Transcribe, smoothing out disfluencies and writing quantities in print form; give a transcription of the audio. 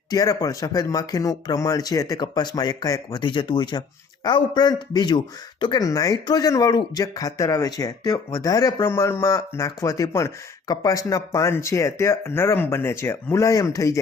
ત્યારે પણ સફેદ માખીનું પ્રમાણ છે તે કપાસમાં એકાએક વધી જતું હોય છે. આ ઉપરાંત બીજું તો કે નાઇટ્રોજનવાળું જે ખાતર આવે છે તે વધારે પ્રમાણમાં નાખવાથી પણ કપાસના પાન છે તે નરમ બને છે, મુલાયમ થઈ જાય.